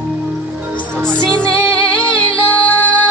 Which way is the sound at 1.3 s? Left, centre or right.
Centre.